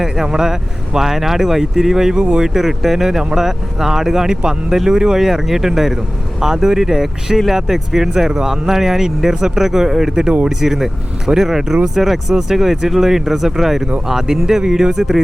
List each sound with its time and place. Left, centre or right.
0.0 s speech: centre
2.1 s speech: right
2.4 s speech: centre